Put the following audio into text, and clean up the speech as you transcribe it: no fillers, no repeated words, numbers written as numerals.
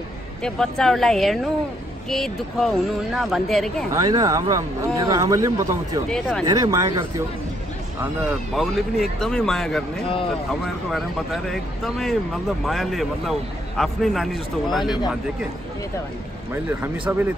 त्यो बच्चाहरूलाई हेर्नु केही दुःख हुनुहुन्न भन्थे अरे क्या। होइन, मेरो आमाले पनि बताउँथ्यो, धेरै माया गर्थ्यो। अन्त बाउले पनि एकदमै माया गर्ने, तपाईँहरूको बारेमा बताएर एकदमै मतलब मायाले, मतलब आफ्नै नानी जस्तो उनीहरूले मान्थे के। मैले हामी सबैले।